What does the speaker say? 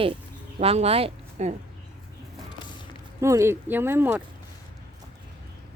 วางไว้ เออ นู่นอีกยังไม่หมด